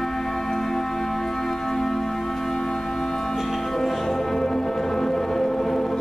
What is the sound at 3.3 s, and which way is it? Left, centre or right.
Music, centre.